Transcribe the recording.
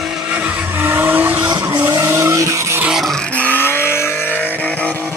(no speech)